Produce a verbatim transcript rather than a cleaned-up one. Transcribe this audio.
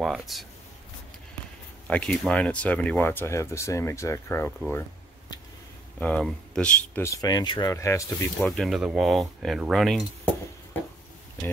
Watts. I keep mine at seventy watts. I have the same exact cryocooler. Um, this, this fan shroud has to be plugged into the wall and running.